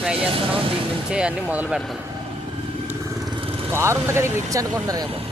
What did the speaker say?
Try చేస్తున్నాం. దీని నుంచే అన్నీ మొదలు పెడతాను. కారు ఉంది కదా, రిచ్ అనుకుంటున్నారేమో.